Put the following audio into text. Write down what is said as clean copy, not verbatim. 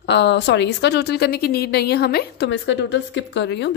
Sorry, इसका total करने की नीड नहीं है हमें, तो मैं इसका टोटल स्किप कर रही हूँ।